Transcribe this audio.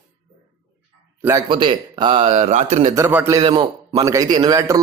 లేకపోతే రాత్రి నిద్ర పట్టలేదేమో, మనకైతే ఇన్వర్టర్.